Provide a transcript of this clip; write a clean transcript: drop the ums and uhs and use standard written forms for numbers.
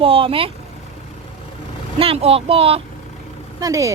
บ่อไหม น้ำออกบ่อ นั่นเด้